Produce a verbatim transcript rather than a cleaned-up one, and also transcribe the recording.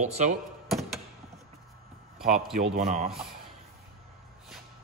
Bolts out, pop the old one off.